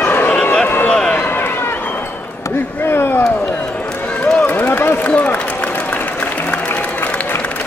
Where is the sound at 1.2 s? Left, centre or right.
Left.